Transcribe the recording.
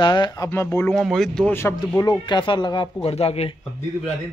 अब मैं बोलूँगा मोहित दो शब्द बोलो, कैसा लगा आपको घर जाके? अब दीदी बुला।